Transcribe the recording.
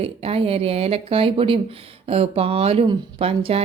ആ ഏലക്കായ് പൊടിയും പാലും പഞ്ചാര.